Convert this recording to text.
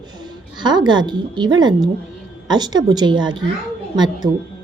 ಹಾಗಾಗಿ ಇವಳನ್ನು ಅಷ್ಟಭುಜೆಯಾಗಿ ಮತ್ತು.